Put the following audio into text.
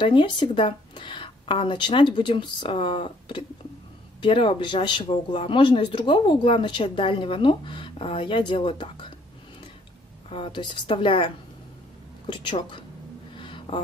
Стороне всегда, а начинать будем с первого ближайшего угла. Можно из другого угла начать, дальнего, но я делаю так. То есть вставляю крючок.